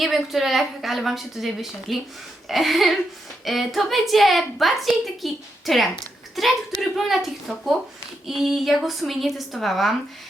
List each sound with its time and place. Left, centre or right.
0.0 s a woman's voice: centre